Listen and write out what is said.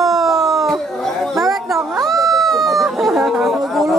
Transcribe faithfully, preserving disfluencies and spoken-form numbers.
Mewek dong. Ah. Gulu.